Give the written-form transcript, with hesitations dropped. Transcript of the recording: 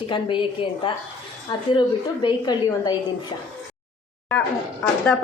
Chicken ಬೇಯೋಕ್ಕೆ ಅಂತ. ಅದು ತಿರುಗಿಬಿಟ್ಟು ಬೇಯ್ಕೊಳ್ಳಿ ಒಂದು 5 ನಿಮಿಷ. ಅರ್ಧ.